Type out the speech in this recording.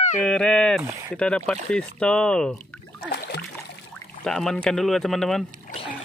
Keren, kita dapat pistol. Kita amankan dulu ya teman-teman.